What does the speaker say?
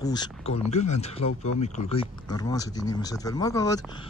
6.30 laupäeva hommikul, kõik normaalsed inimesed veel magavad.